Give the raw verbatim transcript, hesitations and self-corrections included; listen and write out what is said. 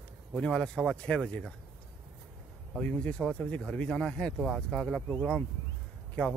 होने वाला सवा छः बजे का। अभी मुझे सवा छः बजे घर भी जाना है, तो आज का अगला प्रोग्राम क्या हो।